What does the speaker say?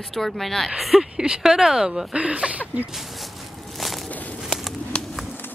Stored my nuts. You should have.